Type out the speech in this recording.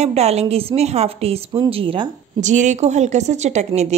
अब डालेंगे इसमें हाफ टी स्पून जीरा। जीरे को हल्का सा चटकने दें।